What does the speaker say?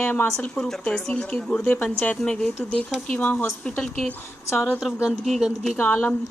मासलपुर उप तहसील के गुर्दे पंचायत में गई तो देखा कि वहाँ हॉस्पिटल के चारों तरफ गंदगी गंदगी का आलम।